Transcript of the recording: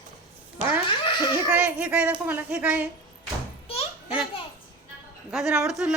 बाळा, हे काय, हे काय दाखव मला, हे काय आहे? गाजर आवडतं तुला?